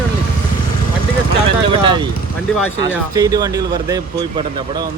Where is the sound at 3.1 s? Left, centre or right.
Centre.